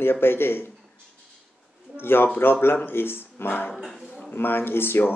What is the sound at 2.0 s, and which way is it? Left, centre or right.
Speech, left.